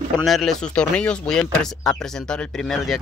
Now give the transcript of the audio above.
Ponerle sus tornillos. Voy a presentar el primero de aquí.